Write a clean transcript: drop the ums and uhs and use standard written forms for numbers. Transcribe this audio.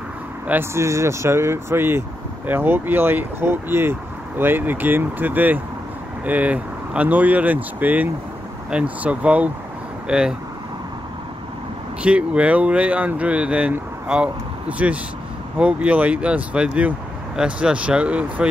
This is a shout out for you. I hope you like the game today. I know you're in Spain, in Seville. Keep well, right, Andrew? Then I'll just hope you like this video. This is a shout out for you.